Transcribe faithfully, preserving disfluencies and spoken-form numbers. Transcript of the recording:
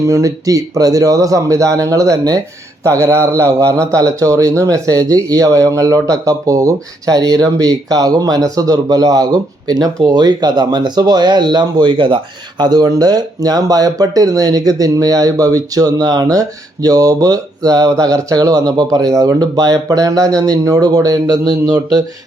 Immunity, പ്രതിരോധ സംവിധാനങ്ങൾ തന്നെ തകരാറിലാകും. കാരണം തലച്ചോറിൽ നിന്ന് മെസ്സേജ് ഈ അവയവങ്ങളിലോട്ടൊക്കെ പോകും, ശരീരം വീക്കാകും, മനസ്സ് ദുർബലമാകും, പിന്നെ പോയി കഥ. മനസ്സ് പോയാൽ എല്ലാം പോയി കഥ. അതുകൊണ്ട് ഞാൻ ഭയപ്പെട്ടിരുന്നത് എനിക്ക് തിന്മയായി ഭവിച്ചു എന്നാണ് ജോബ് തകർച്ചകൾ വന്നപ്പോൾ പറയുന്നത്. അതുകൊണ്ട് ഭയപ്പെടേണ്ട, ഞാൻ നിന്നോട് കൂടെ ഉണ്ടെന്ന് ഇന്നോട്ട്.